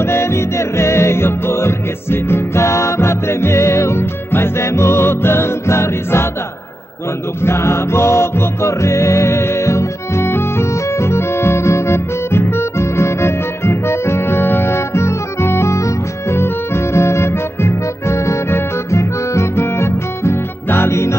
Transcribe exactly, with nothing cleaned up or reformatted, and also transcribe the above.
Nele de reio, porque esse cabra tremeu, mas demos tanta risada quando o caboclo correu. Dali na